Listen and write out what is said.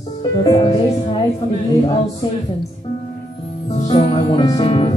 Dat de aanwezigheid van de Heer al zegent. It's a song I want to sing with.